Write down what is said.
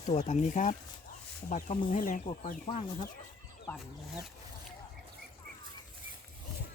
ตัวตามนี้ครับ สะบัดข้อมือให้แรงกว่าการขว้างนะครับ ปั่นนะครับ